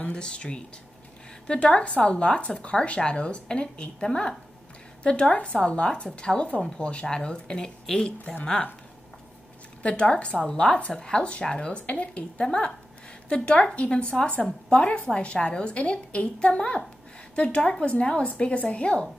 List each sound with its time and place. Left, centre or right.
0.0 s speech: centre
9.8 s speech: left